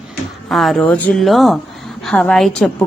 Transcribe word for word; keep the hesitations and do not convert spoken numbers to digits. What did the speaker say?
ఆ రోజుల్లో హవాయి చెప్పు.